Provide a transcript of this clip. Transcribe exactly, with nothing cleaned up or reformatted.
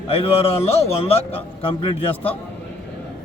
ఐదు వారాల్లో వంద కంప్లీట్ చేస్తాం.